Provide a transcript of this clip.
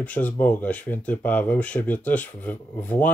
Przez Boga. Święty Paweł siebie też.